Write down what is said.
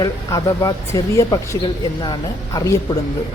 അഥവാ ചെറിയ പക്ഷികൾ എന്നാണ് അറിയപ്പെടുന്നത്.